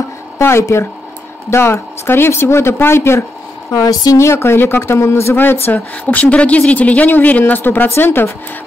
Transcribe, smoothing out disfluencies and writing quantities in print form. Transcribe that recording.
Пайпер. Да, скорее всего, это Пайпер Сенека, или как там он называется. В общем, дорогие зрители, я не уверена на 100%.